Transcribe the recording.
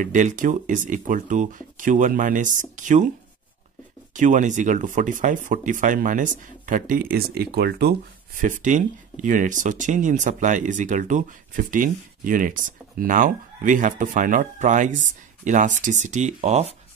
Del Q is equal to Q1 minus Q. Q1 is equal to 45, 45 minus 30 is equal to 15 units. So change in supply is equal to 15 units. Now we have to find out price elasticity of